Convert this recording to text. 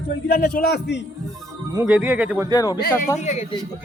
চলে আসতি। মুখ এদিকে গেছে বলতে জানো, বিশ্বাস কর।